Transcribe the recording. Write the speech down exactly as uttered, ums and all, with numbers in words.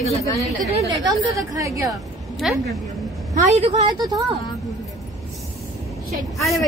तो तुमने डेटॉल तो रखा है क्या? हैं? हाँ ये दिखाया तो था। अरे।